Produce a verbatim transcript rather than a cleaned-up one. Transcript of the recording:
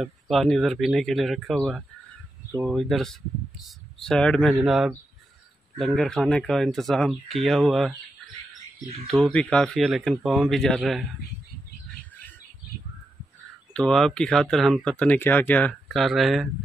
पानी उधर पीने के लिए रखा हुआ है। तो इधर साइड में जनाब लंगर खाने का इंतज़ाम किया हुआ है। धूप भी काफ़ी है लेकिन पाँव भी जल रहे हैं। तो आपकी खातिर हम पता नहीं क्या क्या कर रहे हैं।